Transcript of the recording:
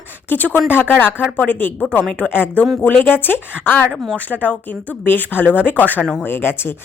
কিছুক্ষণ ঢাকা রাখার পরে দেখব টমেটো একদম গলে গেছে আর মশলাটাও কিন্তু বেশ ভালোভাবে কষানো হয়ে গেছে।